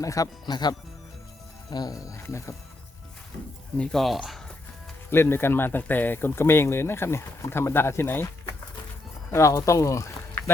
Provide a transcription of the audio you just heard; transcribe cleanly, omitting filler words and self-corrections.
นะครับนะครับ เออนะครับ นี่ก็ เล่นด้วยกันมาตั้งแต่กนกระเมงเลยนะครับเนี่ยมันธรรมดาที่ไหน เราต้อง